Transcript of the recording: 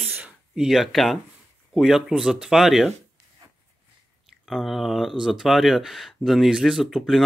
Яка, която затваря да не излиза топлина.